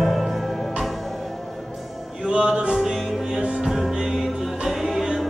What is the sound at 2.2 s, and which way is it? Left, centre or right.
Music, right.